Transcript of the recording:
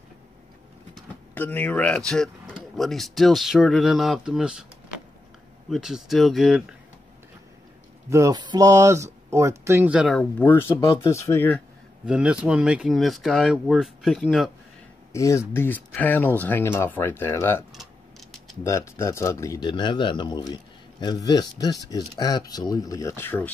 The new Ratchet, but he's still shorter than Optimus, which is still good. The flaws or things that are worse about this figure than this one, making this guy worth picking up, is these panels hanging off right there. That's ugly. He didn't have that in the movie. And this is absolutely atrocious.